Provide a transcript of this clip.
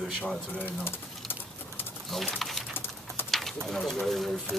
They shot today, no. Nope. And I was very, very fearful.